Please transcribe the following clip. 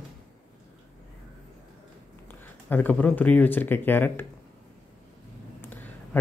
அதுக்கப்புறம் துருவி வச்சுருக்க கேரட்.